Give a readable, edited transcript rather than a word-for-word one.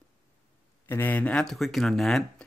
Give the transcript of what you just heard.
And then after clicking on that,